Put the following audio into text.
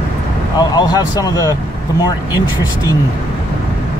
I'll have some of the more interesting